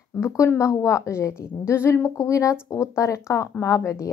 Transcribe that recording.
بكل ما هو جديد. ندوزو المكونات والطريقة مع بعضياتنا.